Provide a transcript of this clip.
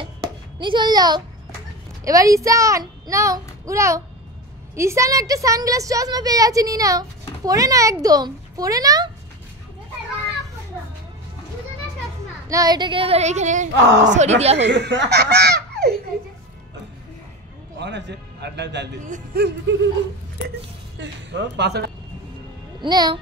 নিয়ে চলে যাও। এবার ঈশান নাও, ঘুরাও। ঈশান একটা সানগ্লাস চশমা পেয়ে যাচ্ছে, নিয়ে নাও। পরে না, একদম পরে নাও। না, এটাকে এবার এখানে সরিয়ে দেওয়া হোক। নাও।